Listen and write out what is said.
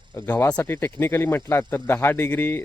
गव्हासाठी टेक्निकली म्हटलात तर 10 डिग्री.